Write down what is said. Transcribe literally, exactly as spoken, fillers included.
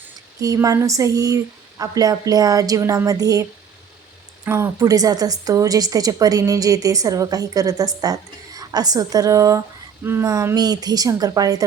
की माणूसही आपल्या आपल्या जीवनामध्ये पुढे जात असतो, ज्याच्या त्याच्या परीने जे ते सर्व काही करत असतात. असो तर म मी इथे शंकरपाळे.